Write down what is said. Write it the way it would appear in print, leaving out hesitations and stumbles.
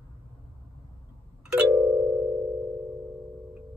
(no speech)